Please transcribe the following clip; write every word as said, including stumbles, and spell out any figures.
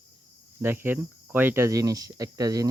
দেখেন কয়টা জিনিস, একটা জিনিস।